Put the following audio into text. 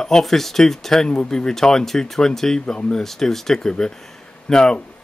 Office 210 will be retiring 220, but I'm going to still stick with it. Now,